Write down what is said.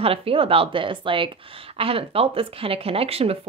How to feel about this. Like, I haven't felt this kind of connection before.